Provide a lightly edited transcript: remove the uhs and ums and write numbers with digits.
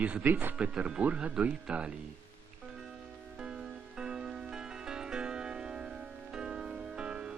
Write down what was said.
Їздить з Петербурга до Італії.